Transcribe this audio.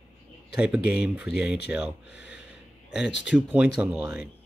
type of game for the NHL. And it's 2 points on the line.